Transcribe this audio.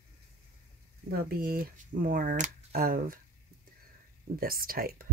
will be more of this type.